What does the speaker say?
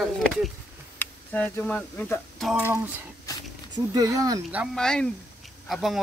Saya cuma minta tolong. Sudah jangan, ngapain abang.